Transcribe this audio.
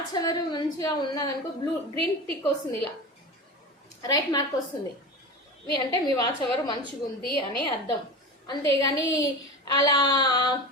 Hour మంచిగా ఉన్నదనుకో, blue green tick వస్తుంది, ఇలా రైట్ మార్క్ వస్తుంది. అంటే మీ వాచ్ అవర్ మంచిగా ఉంది అని అర్థం. అంతేగాని అలా.